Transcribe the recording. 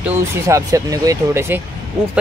तो उस हिसाब से अपने को ये थोड़े से ऊपर।